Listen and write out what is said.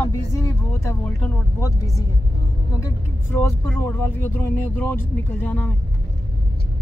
Busy भी बहुत है, वोल्टन रोड बहुत बिजी है, क्योंकि फिरोजपुर रोड वाल भी उधरों इन्हें उधरों निकल जाना है।